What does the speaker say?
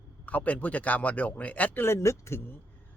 เขาเป็นผู้จัดการมรดกเนี่ยแอดก็เลยนึกถึง